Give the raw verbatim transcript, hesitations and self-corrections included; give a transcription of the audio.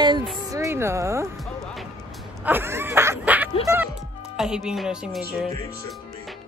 And Serena. Oh wow. I hate being a nursing major.